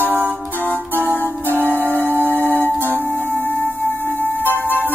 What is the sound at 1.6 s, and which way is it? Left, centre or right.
Music, right.